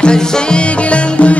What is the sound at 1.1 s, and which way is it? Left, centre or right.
Music, left.